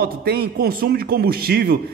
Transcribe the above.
Tem consumo de combustível.